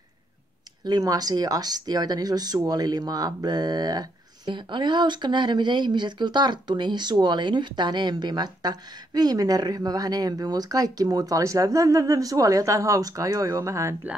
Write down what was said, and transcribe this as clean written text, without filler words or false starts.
Limasia astioita, niin se oli suolilimaa. Blää. Oli hauska nähdä, miten ihmiset kyllä tarttu niihin suoliin yhtään empimättä. Viimeinen ryhmä vähän empi, mutta kaikki muut vaan oli sillä, suoli jotain hauskaa, joo, mä händlään.